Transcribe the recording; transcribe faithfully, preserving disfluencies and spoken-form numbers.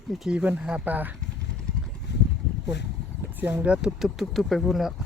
วิธีเพิ่นหาปลา พุ่นเสียงเรือตุบตุบตุบตุบไปพุ่นแล้ว